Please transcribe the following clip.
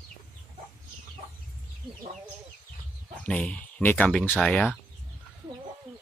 Nih, ini kambing saya.